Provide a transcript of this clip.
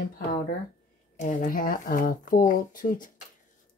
Powder and a full 2.